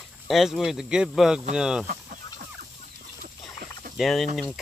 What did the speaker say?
That's where the good bugs are. Down in them.